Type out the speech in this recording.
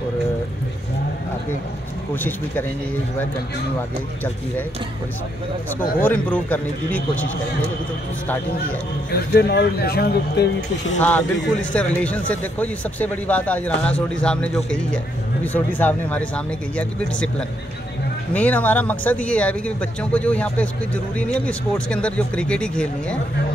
और आगे कोशिश भी करेंगे ये जो है कंटिन्यू आगे चलती रहे और इसको और इम्प्रूव करने की भी कोशिश करेंगे। अभी तो स्टार्टिंग ही है। ਇਸ ਦੇ ਨਾਲ ਨਸ਼ਿਆਂ ਦੇ ਉੱਤੇ ਵੀ ਕੁਛ? हाँ बिल्कुल, इससे रिलेशन से देखो जी, सबसे बड़ी बात आज राणा सोढी साहब ने जो कही है, अभी सोढी साहब ने हमारे सामने कही है कि भी डिसिप्लिन मेन हमारा मकसद ये है कि बच्चों को जो यहाँ पे इसको ज़रूरी नहीं है कि स्पोर्ट्स के अंदर जो क्रिकेट ही खेलनी है।